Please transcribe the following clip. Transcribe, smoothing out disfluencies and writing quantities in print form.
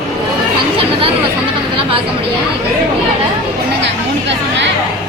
ஃபங்க்ஷனில் தான் நம்ம சொந்த பந்தத்தெல்லாம் பார்க்க முடியும். எங்கள் சித்தியோட பொண்ணுங்க 3 பசங்க.